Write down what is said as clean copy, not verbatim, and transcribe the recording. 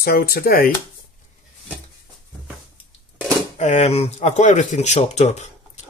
So today, I've got everything chopped up.